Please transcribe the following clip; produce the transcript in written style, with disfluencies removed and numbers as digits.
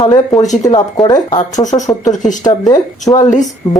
সালে পরিচিতি লাভ করে 1870 খ্রিস্টাব্দে। 44।